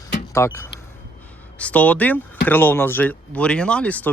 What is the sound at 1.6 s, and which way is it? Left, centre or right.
Speech, centre.